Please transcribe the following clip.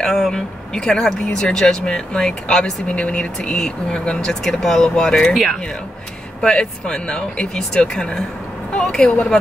You kind of have to use your judgment. Like, obviously we knew we needed to eat. We weren't going to just get a bottle of water. Yeah. You know. But it's fun though, if you still kind of, oh, okay, well, what about